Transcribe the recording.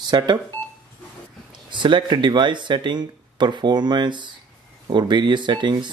Setup. Select device setting, performance or various settings.